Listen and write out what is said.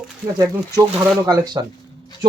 ঠিক আছে, একদম চোখ ধাঁধানো কালেকশন।